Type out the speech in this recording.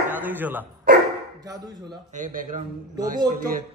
जादुई झोला। जादुई झोला। A background डोबो।